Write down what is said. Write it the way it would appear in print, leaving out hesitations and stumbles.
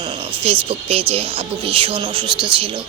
Facebook পেজে। আব্বু ভীষণ অসুস্থ ছিল।